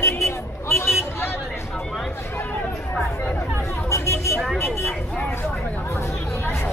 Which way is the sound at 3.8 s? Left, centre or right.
Left.